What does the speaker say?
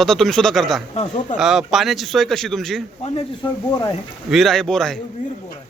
स्वतः तुम्ही सुद्धा करता? हा, स्वतः. पाण्याची सोय कशी तुमची? पाण्याची सोय बोर आहे. विहीर आहे, बोर आहे? विहीर, बोर आहे.